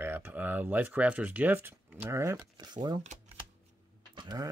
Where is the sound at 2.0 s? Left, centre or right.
Right.